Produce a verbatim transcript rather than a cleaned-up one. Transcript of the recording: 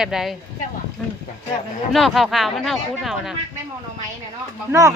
บใด อืม นอกขาวๆมันเฮาคุดเอานะ มักได้มอหน่อไม้น่ะเนาะ นอก